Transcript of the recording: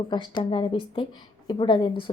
కష్టంగా అనిపిస్తే ఇప్పుడు అది ఎంత.